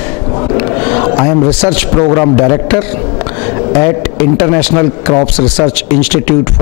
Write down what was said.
I am Research Program Director at International Crops Research Institute.